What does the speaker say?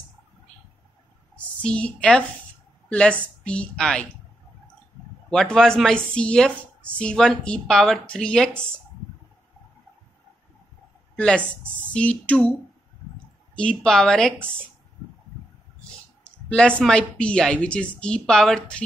CF plus PI. What was my CF? C1 e power 3x plus C2 e power x plus my PI, which is e power 3.